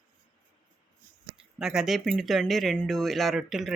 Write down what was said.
నాకు అదే పిండితో అండి 2 ఇలా రొట్టెలు.